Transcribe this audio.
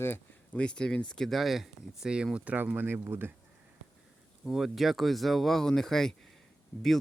Листя він скидає, і це йому травма не буде. От, дякую за увагу. Нехай білка.